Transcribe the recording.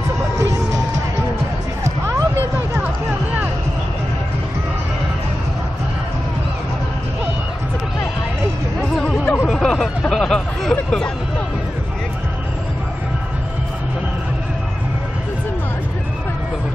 怎么编的？哦，编到一个好漂亮。这个太矮了一点，走不动。这个走不动。这是马。